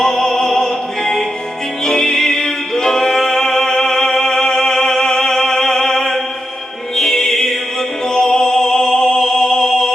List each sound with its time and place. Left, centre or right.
0.0 s opera: centre
1.8 s music: centre